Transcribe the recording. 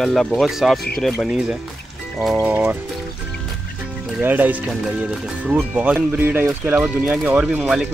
अल्लाह बहुत साफ़ सुथरे बनीज़ हैं और रेड आइस के अंदर ये देखिए फ्रूट बहुत ब्रीड है। उसके अलावा दुनिया के और भी ममालिक।